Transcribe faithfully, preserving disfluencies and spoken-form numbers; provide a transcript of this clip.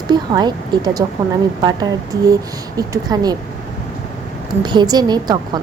হয় এটা যখন আমি বাটার দিয়ে একটুখানি ভেজে নেই তখন।